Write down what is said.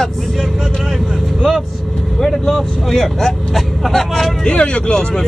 With your co-driver. Gloves. Where are the gloves? Oh, here. Here are your gloves, my